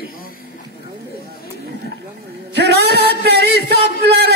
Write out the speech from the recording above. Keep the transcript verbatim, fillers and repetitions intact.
शरारत तेरी सब।